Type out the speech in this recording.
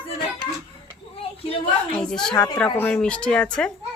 এই যে 7 রকমের মিষ্টি আছে।